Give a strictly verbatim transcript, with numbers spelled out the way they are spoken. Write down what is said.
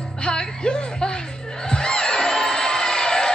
Hug? Yeah.